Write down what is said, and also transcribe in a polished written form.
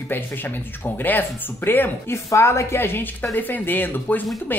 Que pede fechamento de Congresso, de Supremo, e fala que é a gente que está defendendo. Pois muito bem.